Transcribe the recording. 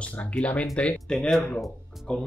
Tranquilamente tenerlo con